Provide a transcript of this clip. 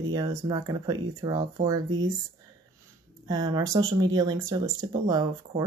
Videos. I'm not going to put you through all four of these. Our social media links are listed below, of course.